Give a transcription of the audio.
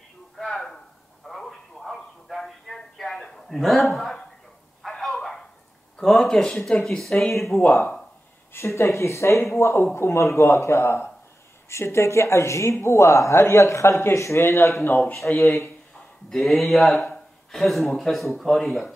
و کار و ڕەوشت و هەڵس و دانیشتنیان تیا نەبووە. نەبوو. هەر ئەوە باش. کاکە شتێکی سەیر بووە، شتێکی سەیر بووە ئەو کۆمەڵگاکە، شتێکی عەجیب بووە. هەر یەک خەڵکێ شوێنێک، ناوچەیەک، دێیەک، خزم و کەس و کاری یەک.